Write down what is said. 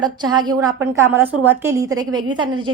कडक चहा घेऊन आपण कामाला सुरुवात केली तर एक वेगळीच एनर्जी.